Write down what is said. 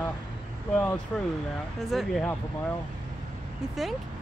Well, it's further than that. Is it? Maybe a half a mile. You think?